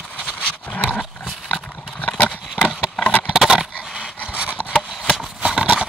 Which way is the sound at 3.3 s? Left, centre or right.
Centre.